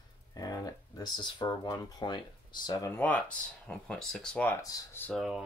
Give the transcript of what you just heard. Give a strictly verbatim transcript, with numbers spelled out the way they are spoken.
And this is for one point seven watts, one point six watts. So.